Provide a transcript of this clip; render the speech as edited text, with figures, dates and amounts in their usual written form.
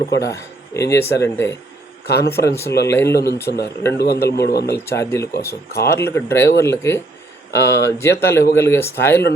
కూడా ఏం చేశారంటే కాన్ఫరెన్స్లో లైన్లో నుంచున్నారు 200-300 ఛార్జీల కోసం. కార్లకు డ్రైవర్లకి జీతాలు ఇవ్వగలిగే స్థాయిలో.